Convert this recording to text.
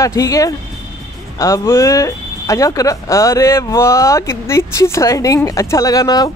ठीक है, अब आ जाओ करो। अरे वाह कितनी अच्छी स्लाइडिंग, अच्छा लगा ना।